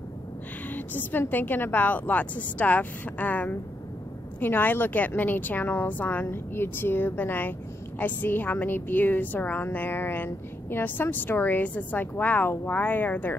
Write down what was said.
Just been thinking about lots of stuff. You know, I look at many channels on YouTube and I see how many views are on there, and you know, some stories it's like, wow, why are there